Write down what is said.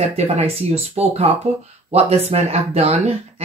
And I see you spoke up what this man have done.